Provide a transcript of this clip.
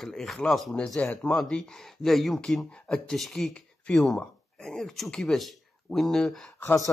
الإخلاص ونزاهة ماندي لا يمكن التشكيك فيهما. يعني تشوف كيفاش وين خاصة.